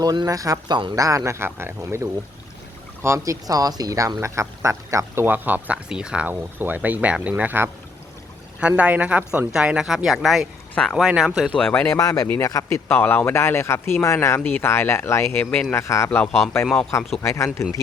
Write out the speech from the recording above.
ล้นนะครับสองด้านนะครับเดี๋ยวผมไม่ดู พร้อมจิ๊กซอว์สีดำนะครับ ตัดกับตัวขอบสระสีขาวสวยไปอีกแบบหนึ่งนะครับ ท่านใดนะครับสนใจนะครับอยากได้สระว่ายน้ำสวยๆไว้ในบ้านแบบนี้นะครับ ติดต่อเรามาได้เลยครับ ที่ม่าน้ำดีไซน์และไลท์เฮเว่นนะครับ เราพร้อมไปมอบความสุขให้ท่านถึงที่